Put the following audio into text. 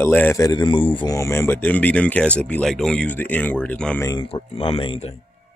Laugh at it and move on, man. But them be them cats that be like, don't use the N-word is my main thing.